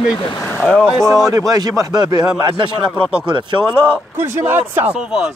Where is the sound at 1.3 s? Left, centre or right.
Right.